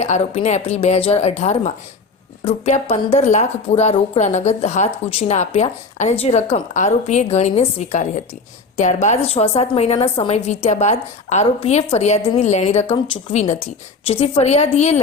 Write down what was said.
આરોપીને એપ્રિલ 2018માં રૂપિયા 15 લાખ પૂરા રોકડા નગદ હાથ ઉછીના આપ્યા અને જે રકમ આરોપીએ ગણીને સ્વીકારી હતી. ત્યારબાદ 6-7 મહિનાના સમય વીત્યા બાદ આરોપીએ ફરિયાદીની લેણી રકમ ચૂકવી નથી, જેથી ફરિયાદીએ.